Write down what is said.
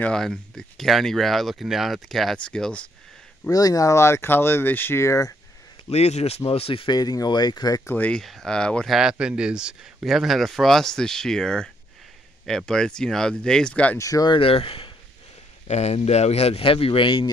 On the county route, looking down at the Catskills. Really not a lot of color this year. Leaves are just mostly fading away quickly. What happened is we haven't had a frost this year, but it's, you know, the days have gotten shorter, and we had heavy rain.